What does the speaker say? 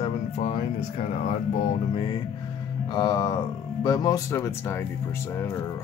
Fine is kind of oddball to me. But most of it's 90% or